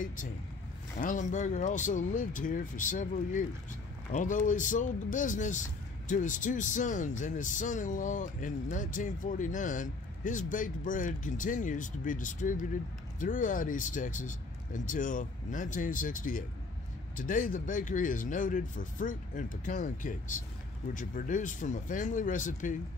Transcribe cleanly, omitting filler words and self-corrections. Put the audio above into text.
18. Eilenberger also lived here for several years, although he sold the business to his two sons and his son-in-law in 1949. His baked bread continues to be distributed throughout East Texas until 1968. Today, the bakery is noted for fruit and pecan cakes, which are produced from a family recipe.